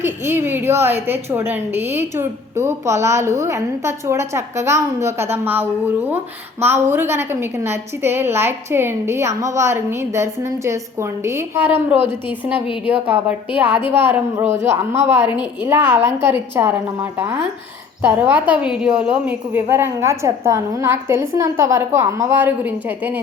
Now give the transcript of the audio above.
ఈ వీడియో అయితే చూడండి, చుట్టూ పొలాలు ఎంత చూడ చక్కగా ఉందో కదా మా ఊరు. మా ఊరు గనక మీకు నచ్చితే లైక్ చేయండి, అమ్మవారిని దర్శనం చేసుకోండి. ఆదివారం రోజు తీసిన వీడియో కాబట్టి ఆదివారం రోజు అమ్మవారిని ఇలా అలంకరించారన్నమాట. తరువాత వీడియోలో మీకు వివరంగా చెప్తాను. నాకు తెలిసినంత వరకు అమ్మవారి గురించి అయితే నేను.